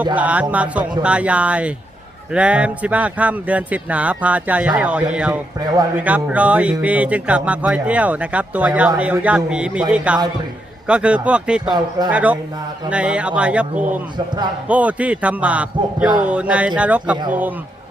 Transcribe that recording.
กหลานมาส่งตายาย แรม15ค่ำเดือน10หนาพาใจให้ห่อเหี่ยว นะครับรออีกปีจึงกลับมาคอยเที่ยวนะครับ ตัวยาวเรียวญาติผีมีที่กรรม ก็คือพวกที่ตกนรกในอบายภูมิ ผู้ที่ทำบาปอยู่ในนรกภูมิ